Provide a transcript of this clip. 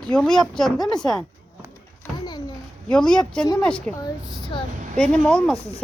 Yolu yapacaksın değil mi sen? Anne. Yolu yapacaksın değil mi aşkım? Olsun. Benim olmasın.